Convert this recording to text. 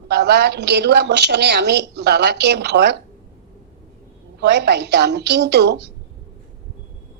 বাবার গেরুয়া বসনে আমি বাবাকে ভয় ভয় পাইতাম, কিন্তু।